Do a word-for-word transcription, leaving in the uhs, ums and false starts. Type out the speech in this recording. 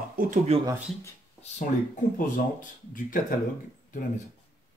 Autobiographiques sont les composantes du catalogue de la maison.